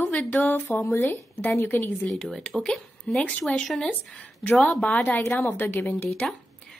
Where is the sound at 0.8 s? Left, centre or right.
Left.